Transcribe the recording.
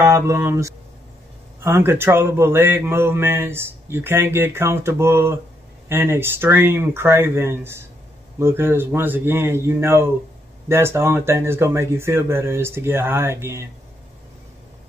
Problems, uncontrollable leg movements, you can't get comfortable, and extreme cravings. Because once again, you know that's the only thing that's going to make you feel better is to get high again.